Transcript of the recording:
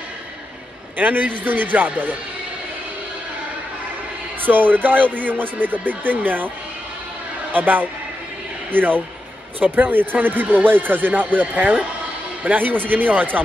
And I know you're just doing your job, brother. So the guy over here wants to make a big thing now about, you know, so apparently they're turning people away because they're not with a parent. But now he wants to give me a hard time.